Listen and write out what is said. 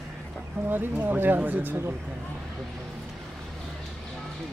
हमारी बना लो यार पीछे को।